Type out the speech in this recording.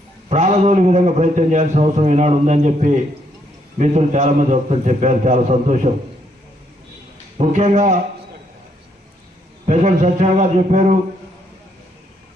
ప్రాణదోలి విధంగా ప్రయత్నం చేయాల్సిన అవసరం ఈనాడు ఉందని చెప్పి మిత్రులు చాలామంది వక్తలు చెప్పారు. చాలా సంతోషం. ముఖ్యంగా పెద్దలు సత్యనారాయణ గారు చెప్పారు.